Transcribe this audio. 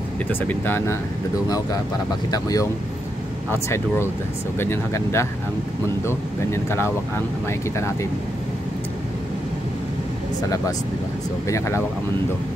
Dito sa bintana, dudungaw ka para makita mo yung outside world. So ganyan kaganda ang mundo, ganyan kalawak ang makikita natin sa labas, di ba? So ganyan kalawak ang mundo.